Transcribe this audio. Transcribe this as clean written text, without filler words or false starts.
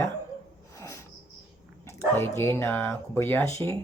Kay Jane Kobayashi.